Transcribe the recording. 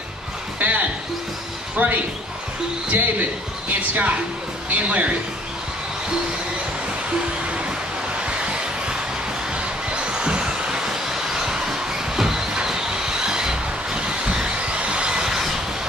Ben, Freddie, David, and Scott, and Larry.